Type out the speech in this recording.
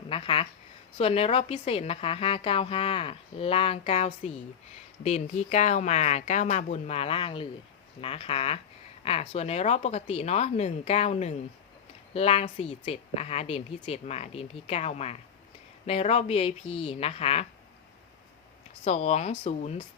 นะคะ ส่วนในรอบพิเศษนะคะ 595 ล่าง 94 เด่นที่ 9 มา 9 มาบนมาล่างเลยนะคะ ส่วนในรอบปกติเนาะ191 ล่าง 47 นะคะ เด่นที่ 7 มา เด่นที่ 9 มา ในรอบ VIP นะคะ 20